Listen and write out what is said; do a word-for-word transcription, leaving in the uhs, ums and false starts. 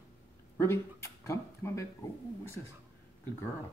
Ruby, come, come on, babe. Oh, what's this? Good girl.